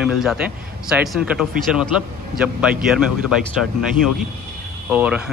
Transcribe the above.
मिल जाते हैं। Side stand cut off feature मतलब जब बाइक गियर में होगी तो बाइक स्टार्ट नहीं होगी। और।